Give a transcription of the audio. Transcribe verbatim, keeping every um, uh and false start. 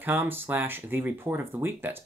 Com slash the report of the week. That's